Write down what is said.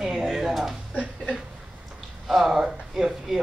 And if